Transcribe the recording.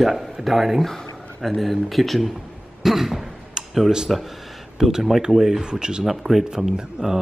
Got a dining and then kitchen. Notice the built-in microwave, which is an upgrade from